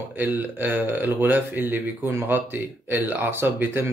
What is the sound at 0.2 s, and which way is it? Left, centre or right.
A man's voice, right.